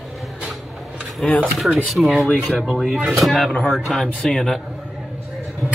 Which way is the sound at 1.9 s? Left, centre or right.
Centre.